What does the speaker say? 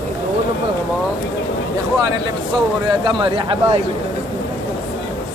يا اخوان اللي بتصور يا قمر يا حبايبي.